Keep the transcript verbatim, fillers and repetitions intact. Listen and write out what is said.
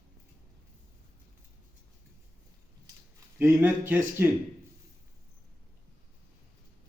Kıymet Keskin.